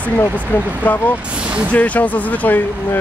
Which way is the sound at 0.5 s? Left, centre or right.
Left.